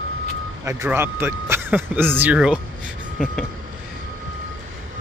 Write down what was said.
I dropped the zero.